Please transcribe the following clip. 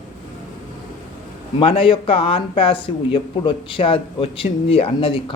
మన యొక్క ఆన్పాసివ్ ఎప్పుడు వచ్చింది అన్నది.